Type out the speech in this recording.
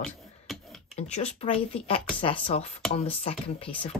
And just braid the excess off on the second piece of